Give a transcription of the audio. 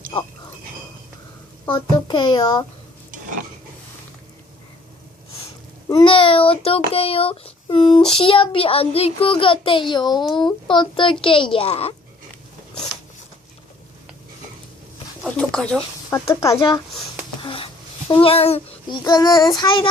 어떡해요? 네, 어떡해요? 시합이 안 될 것 같아요. 어떡해요? 어떡하죠? 어떡하죠? 그냥 이거는 사이다.